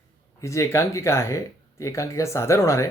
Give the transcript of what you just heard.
ही जी एकांकिका आहे ती एकांकिका सादर होणार आहे.